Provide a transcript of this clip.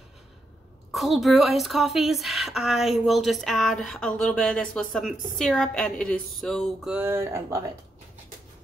Cold brew iced coffees, I will just add a little bit of this with some syrup and it is so good. I love it.